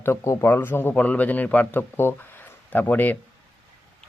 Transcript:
পার্থক্য, পরল শঙ্কু পরল ব্যজনীর পার্থক্য, তারপরে।